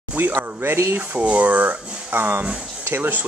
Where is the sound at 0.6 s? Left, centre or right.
Right.